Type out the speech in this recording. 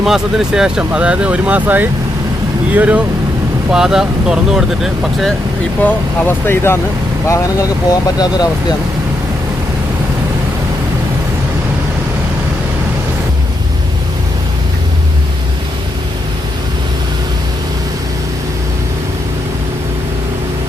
മാസത്തിന് ശേഷം, അതായത് ഒരു മാസമായി ഈ ഒരു പാത തുറന്നു കൊടുത്തിട്ട്, പക്ഷേ ഇപ്പോൾ അവസ്ഥ ഇതാണ്, വാഹനങ്ങൾക്ക് പോകാൻ പറ്റാത്തൊരവസ്ഥയാണ്.